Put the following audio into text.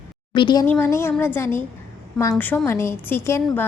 বিরিয়ানি মানেই আমরা জানি মাংস, মানে চিকেন বা।